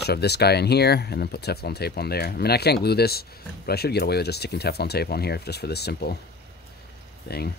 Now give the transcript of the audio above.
Shove this guy in here and then put Teflon tape on there. I mean, I can't glue this, but I should get away with just sticking Teflon tape on here just for this simple thing.